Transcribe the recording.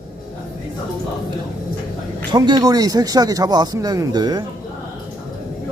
청개구리 섹시하게 잡아왔습니다, 형님들.